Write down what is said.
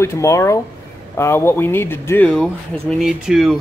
Tomorrow, what we need to do is we need to